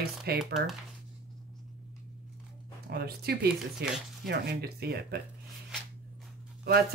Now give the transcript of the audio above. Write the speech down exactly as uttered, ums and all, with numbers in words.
Paper. Well, there's two pieces here. You don't need to see it, but lots